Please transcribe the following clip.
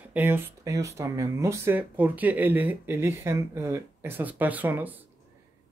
Ellos también. No sé por qué eligen esas personas.